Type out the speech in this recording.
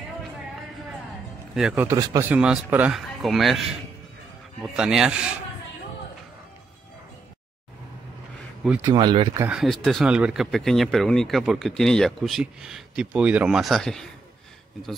Y acá otro espacio más para comer, botanear. Última alberca. Esta es una alberca pequeña pero única porque tiene jacuzzi tipo hidromasaje. Entonces